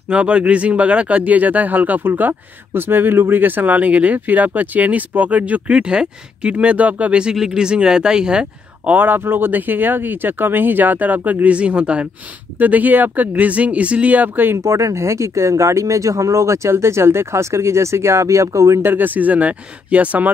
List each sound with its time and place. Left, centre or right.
0.1 s speech: centre
8.9 s speech: right
14.6 s speech: right
18.9 s speech: right